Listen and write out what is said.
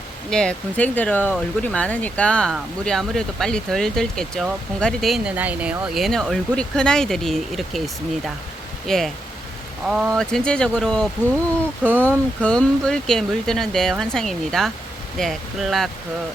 네, 군생들은 얼굴이 많으니까 물이 아무래도 빨리 덜 들겠죠. 분갈이 되어 있는 아이네요. 얘는 얼굴이 큰 아이들이 이렇게 있습니다. 예. 전체적으로 부금, 검붉게 물드는데 환상입니다. 네, 클라크.